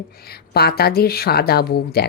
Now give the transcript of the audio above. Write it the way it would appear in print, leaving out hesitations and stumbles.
পাতাদের সাদা বুক দেখা।